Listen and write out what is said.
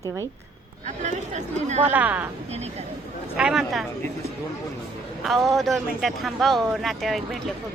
नातेवाईक. आपला विश्वास नाही ना. बोला. हे नाही करायचं. काय म्हणता? अहो, 2 मिनिटं थांबा हो, नातेवाईक भेटले खूप.